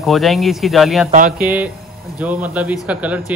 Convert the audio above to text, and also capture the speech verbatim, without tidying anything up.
हो जाएंगी इसकी जालियाँ, ताकि जो मतलब इसका कलर चेंज।